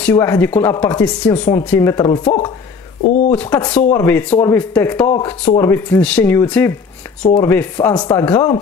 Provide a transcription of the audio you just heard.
شي واحد يكون à partir 60 سنتيمتر الفوق، وتبقى تصور به في تيك توك، تصور به في ال chaîne يوتيوب، تصور به في انستغرام.